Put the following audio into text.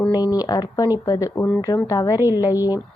உன்னை நீ அர்ப்பணிப்பது ஒன்றும் தவறில்லையே.